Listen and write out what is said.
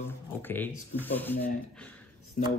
Okay. Scoop Up Net, Snow.